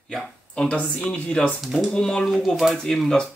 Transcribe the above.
Ja, und das ist ähnlich wie das Bochumer Logo, weil es eben das